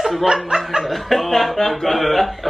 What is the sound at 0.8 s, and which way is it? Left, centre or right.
Speech, centre.